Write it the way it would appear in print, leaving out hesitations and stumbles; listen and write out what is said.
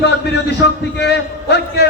বিরোধী শক্তিকে ঐক্যের।